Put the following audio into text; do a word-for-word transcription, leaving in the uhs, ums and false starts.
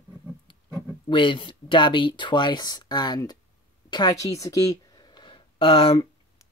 With Dabi, Twice, and Kaichi Isagi. Um,